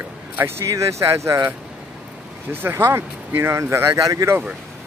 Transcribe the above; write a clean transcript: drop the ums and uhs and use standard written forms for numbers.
I see this as just a hump, you know, that I got to get over.